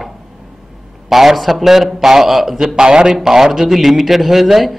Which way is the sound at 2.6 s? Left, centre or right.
Right.